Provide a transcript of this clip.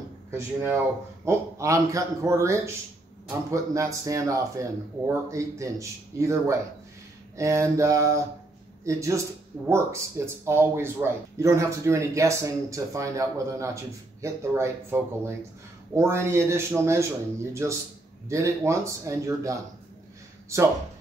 Because you know, oh, I'm cutting quarter inch, I'm putting that standoff in, or eighth inch, either way. And it just works. It's always right. You don't have to do any guessing to find out whether or not you've hit the right focal length or any additional measuring. You just did it once and you're done. So